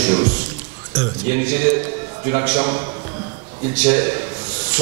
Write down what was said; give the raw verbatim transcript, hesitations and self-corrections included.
Evet. Yenice'de dün akşam ilçe.